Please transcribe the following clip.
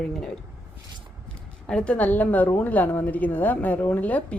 ഇങ്ങനെ വരും. അടുത്ത നല്ല മെറൂണിലാണ് വന്നിരിക്കുന്നത്. മെറൂണിൽ.